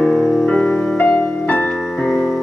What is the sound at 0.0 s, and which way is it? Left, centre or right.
Music, centre.